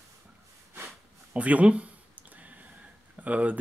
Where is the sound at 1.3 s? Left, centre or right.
Right.